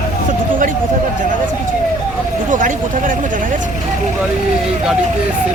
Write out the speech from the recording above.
Sir, দুটো গাড়ি কোথাকার জানা গেছে কিছু? দুটো গাড়ি কোথাকার এখনো জানা গেছে? দুটো গাড়ি, এই গাড়িতে।